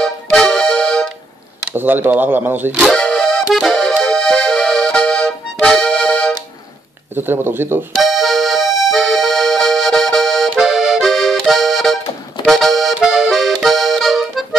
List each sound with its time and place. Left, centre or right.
0.0 s accordion: centre
1.7 s speech: right
3.0 s accordion: centre
7.2 s speech: right
7.9 s accordion: centre